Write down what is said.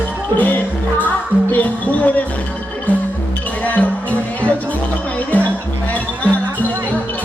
นี่ เปลี่ยนคู่ได้ไหม ไม่ได้หรอกคู่นี้ เจ้าชู้ตรงไหนเนี่ย แฟนน่ารักเลย